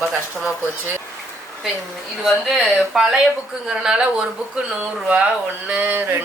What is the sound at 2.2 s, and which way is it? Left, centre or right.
A woman's voice, centre.